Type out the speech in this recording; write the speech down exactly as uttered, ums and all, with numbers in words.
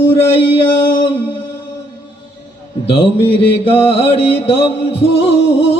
ফুরাইয়া দমের গাড়ি দম।